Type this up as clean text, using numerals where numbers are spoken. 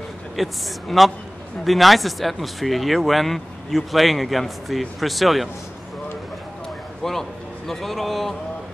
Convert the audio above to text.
It's not the nicest atmosphere here when you're playing against the Brazilians. Bueno, nosotros.